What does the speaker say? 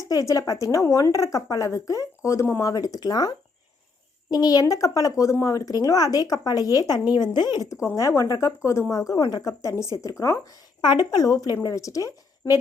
ஸ்டேஜில் பார்த்திங்கன்னா 1.5 கப் அளவுக்கு கோதுமை மாவு எடுத்துக்கலாம். நீங்கள் எந்த கப்பால் கோதுமை மாவு எடுக்கிறீங்களோ அதே கப்பாலேயே தண்ணி வந்து எடுத்துக்கோங்க. 1.5 கப் கோதுமை மாவுக்கு 1.5 கப் தண்ணி சேர்த்துருக்குறோம். அடுப்பை லோ ஃப்ளேமில் வச்சுட்டு.